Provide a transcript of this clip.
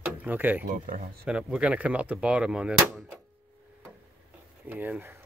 Okay. Blow up their house. We're going to come out the bottom on this one. And